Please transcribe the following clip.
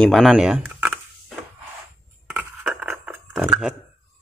Penyimpanan ya. Kita lihat.